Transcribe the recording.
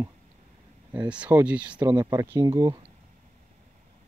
Schodzić w stronę parkingu.